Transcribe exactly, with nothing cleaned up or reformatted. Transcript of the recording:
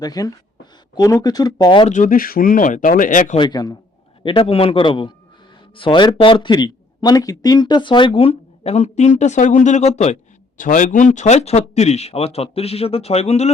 দেখেন, কোনো কিছুর পাওয়ার যদি শূন্য হয় তাহলে এক হয় কেন, এটা প্রমাণ করাবো। ছয়ের পর থ্রি মানে কি তিনটা ছয় গুণ, এখন তিনটা ছয় গুণ দিলে কত হয়? ছয় গুণ ছয় ছত্রিশ, আবার ছত্রিশের সাথে ছয় গুণ দিলে।